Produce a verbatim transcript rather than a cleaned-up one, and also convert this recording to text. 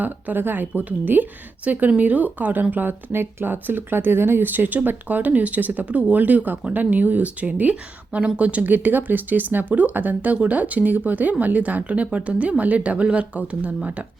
త్వరగా అయిపోతుంది. సో ఇక్కడ మీరు cotton cloth, net cloth, silk cloth ఏదైనా యూస్ చేయొచ్చు. But cotton use చేసేటప్పుడు ఓల్డ్ కాకుండా న్యూ యూస్ చేయండి. మనం కొంచెం గట్టిగా ప్రెస్ చేసినప్పుడు అదంతా కూడా చినిగిపోతే మళ్ళీ దాంట్లోనే పడుతుంది, మళ్ళీ డబుల్ వర్క్ అవుతుంది అనమాట.